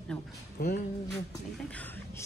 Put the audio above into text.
Nope. Anything?